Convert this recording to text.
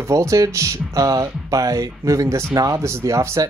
Voltage by moving this knob. This is the offset.